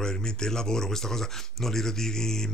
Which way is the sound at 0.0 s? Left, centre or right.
Centre.